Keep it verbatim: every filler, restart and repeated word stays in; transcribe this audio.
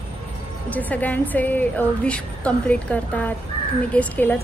जे सगळ्यांचे wish complete करतात. तुम्ही गेस केलंच.